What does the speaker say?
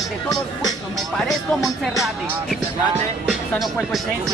De todo esfuerzo, me parezco Monserrate. Monserrate, esa no fue tu esencia.